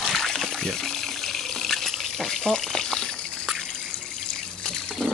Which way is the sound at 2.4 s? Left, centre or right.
Centre.